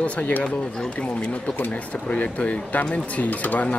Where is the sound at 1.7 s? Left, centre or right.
Left.